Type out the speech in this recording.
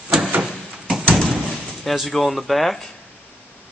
As we go in the back,